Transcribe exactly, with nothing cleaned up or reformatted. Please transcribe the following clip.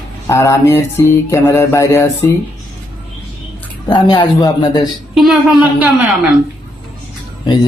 আর আমি আছি ক্যামেরার বাইরে আছি। তা আমি আসবো আপনাদের তোমার সামনে ক্যামেরাম্যান। এই যে।